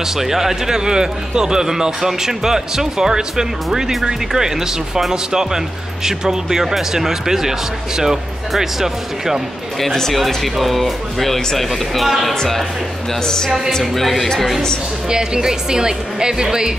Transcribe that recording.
Honestly, I did have a little bit of a malfunction, but so far it's been really, really great, and this is our final stop and should probably be our best and most busiest. So great stuff to come. Getting to see all these people really excited about the film, it's a really good experience. Yeah, it's been great seeing like everybody.